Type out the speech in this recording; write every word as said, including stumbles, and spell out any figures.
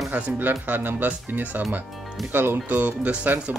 H sembilan, H enam belas ini sama. Ini kalau untuk desain.